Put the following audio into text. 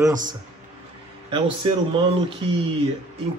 É um ser humano que, em